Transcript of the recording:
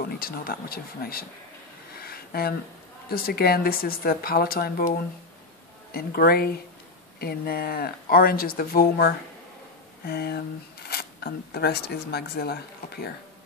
Don't need to know that much information. Just again, this is the palatine bone in grey, in orange is the vomer, and the rest is maxilla up here.